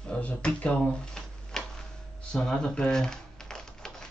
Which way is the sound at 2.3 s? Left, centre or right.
Centre.